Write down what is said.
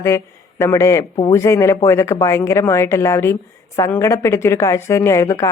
നമ്മുടെ പൂജ ഇന്നലെ പോയതൊക്കെ ഭയങ്കരമായിട്ട് എല്ലാവരെയും സങ്കടപ്പെടുത്തിയൊരു കാഴ്ച തന്നെയായിരുന്നു.